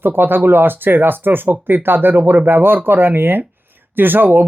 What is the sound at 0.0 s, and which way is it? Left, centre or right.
Speech, right.